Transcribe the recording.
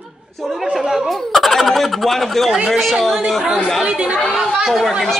Sorry na, sala ko. I'm with one of the owners of Colab, co-working.